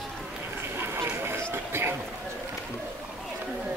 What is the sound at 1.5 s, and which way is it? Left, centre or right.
Run, right.